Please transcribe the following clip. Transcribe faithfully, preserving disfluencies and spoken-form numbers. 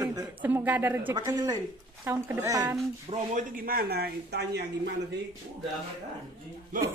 Semoga ada rezeki tahun ke depan. Eh, Bromo itu gimana? Tanya gimana sih? Udah mereka anjing. Loh.